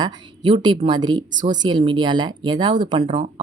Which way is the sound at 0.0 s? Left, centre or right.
Centre.